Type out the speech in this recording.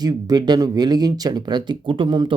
బిడ్డను వెలిగించండి. ప్రతి కుటుంబంతో.